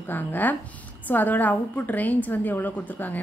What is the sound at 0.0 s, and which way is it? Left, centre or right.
A woman's voice, left.